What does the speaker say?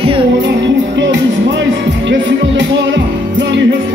Vou orar por todos mais, vê se não demora pra me responder.